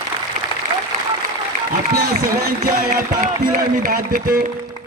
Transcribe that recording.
आपल्या सगळ्यांच्या या ताकदीला मी दाद देतो.